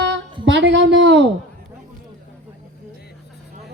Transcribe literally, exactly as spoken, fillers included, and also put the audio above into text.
बाडेगाव नऊ.